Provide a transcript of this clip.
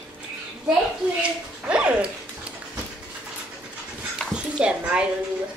Thank you. She said mildly.